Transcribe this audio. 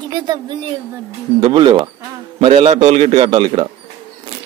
డబ్బులు లేవా? మరి ఎలా టోల్ గేట్ కట్టాలి ఇక్కడ?